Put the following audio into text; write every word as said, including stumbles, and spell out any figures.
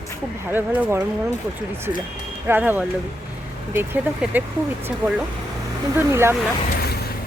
খুব ভালো ভালো গরম গরম কচুরি ছিল রাধা বল্লভী। দেখে তো খেতে খুব ইচ্ছা করলো, কিন্তু নিলাম না।